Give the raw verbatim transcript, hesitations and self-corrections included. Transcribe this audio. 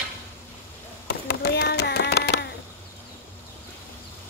你不要啦。